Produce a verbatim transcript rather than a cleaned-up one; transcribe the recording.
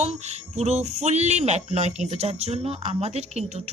পুরো fully mat নয় কিন্তু, যার জন্য আমাদের কিন্তু।